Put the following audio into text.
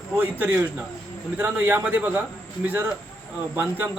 व इतर योजना. तर मित्रांनो, यामध्ये बघा, तुम्ही जर बांधकाम.